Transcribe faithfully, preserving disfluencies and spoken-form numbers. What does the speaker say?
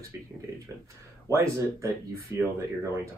Speaking engagement. Why is it that you feel that you're going to